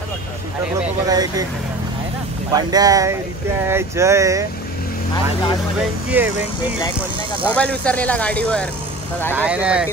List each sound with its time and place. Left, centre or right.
1.0 s speech: centre
2.5 s speech: centre
5.1 s speech: centre
5.8 s speech: centre
7.4 s speech: centre